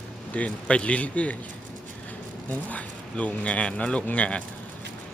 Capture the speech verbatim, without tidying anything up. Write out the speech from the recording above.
เดินไปเรื่อยๆโอ้ยโรงงานนะโรงงาน